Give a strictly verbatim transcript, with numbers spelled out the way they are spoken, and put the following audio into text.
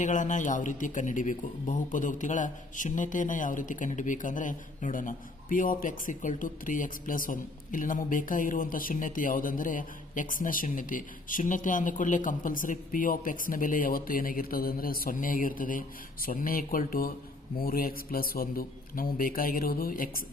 ಗಳನ್ನು ಯಾವ ರೀತಿ ಕಂಡುಹಿಡಿಬೇಕು, ಬಹುಪದೋಕ್ತಿಗಳ ಶೂನ್ಯತೆಯನ್ನು ಯಾವ ರೀತಿ ಕಂಡುಹಿಡಬೇಕಂದ್ರೆ ನೋಡೋಣ. P of x equal to three x plus one. ಇಲ್ಲಿ ನಮಗೆ ಬೇಕಾಗಿರುವಂಥ ಶೂನ್ಯತೆ ಯಾವುದಂದರೆ ಎಕ್ಸ್ನ ಶೂನ್ಯತೆ. ಶೂನ್ಯತೆ ಅಂದ ಕೂಡಲೇ compulsory P of ಎಕ್ಸ್ನ ಬೆಲೆ ಯಾವತ್ತು ಏನಾಗಿರ್ತದೆ ಅಂದರೆ ಸೊನ್ನೆ ಆಗಿರ್ತದೆ. ಸೊನ್ನೆ ಈಕ್ವಲ್ ಟು ಮೂರು ಎಕ್ಸ್ ಪ್ಲಸ್ ಒಂದು. ನಮಗೆ ಬೇಕಾಗಿರುವುದು ಎಕ್ಸ್.